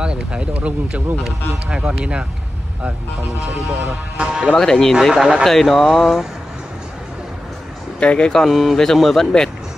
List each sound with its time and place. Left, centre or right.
0.0 s speech: centre
1.2 s speech: centre
3.8 s speech: centre
4.6 s speech: centre
5.1 s speech: centre
5.4 s speech: centre
8.0 s speech: left
8.5 s speech: centre